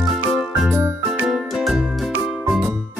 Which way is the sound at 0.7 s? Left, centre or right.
Right.